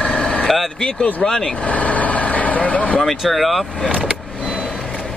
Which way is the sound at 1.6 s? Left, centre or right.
Left.